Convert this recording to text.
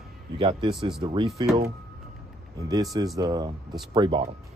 You got this is the refill, and this is the spray bottle.